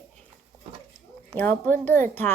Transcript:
여러분들 다.